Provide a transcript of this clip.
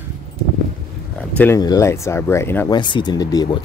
I'm telling you, the lights are bright. You're not going to see it in the day, but